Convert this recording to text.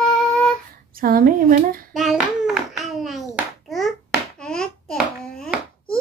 Salamnya gimana? Assalamualaikum warahmatullahi.